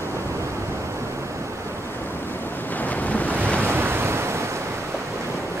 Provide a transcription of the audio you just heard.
(no speech)